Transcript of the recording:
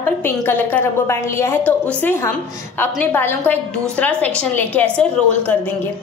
पर pink colour का rubber band लिया है तो उसे हम अपने बालों का एक दूसरा सेक्शन लेके ऐसे रोल कर देंगे।